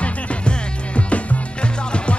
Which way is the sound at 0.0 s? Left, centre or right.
Left.